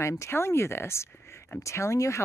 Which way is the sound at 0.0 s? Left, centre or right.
Left.